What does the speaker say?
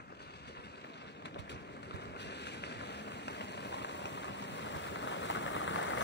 (no speech)